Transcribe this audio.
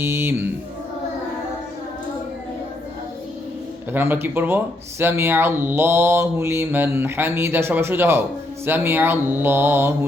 এখন আমরা কি পড়বো? সামিআল্লাহু লিমান হামিদা। সবাই সোজা হও। সামিআল্লাহু।